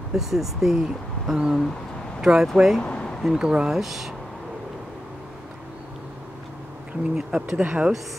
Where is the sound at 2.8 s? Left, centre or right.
Left.